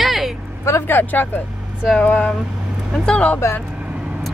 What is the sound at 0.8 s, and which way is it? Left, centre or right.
Speech, left.